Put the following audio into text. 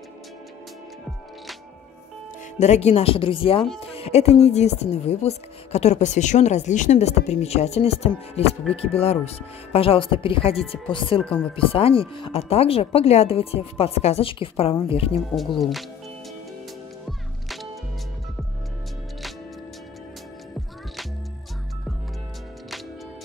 Дорогие наши друзья, это не единственный выпуск, который посвящен различным достопримечательностям Республики Беларусь. Пожалуйста, переходите по ссылкам в описании, а также поглядывайте в подсказочки в правом верхнем углу.